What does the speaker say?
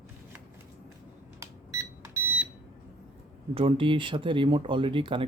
ড্রোনটির সাথে remote already connect.